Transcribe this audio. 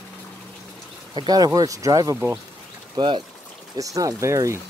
I got it where it's drivable, but it's not very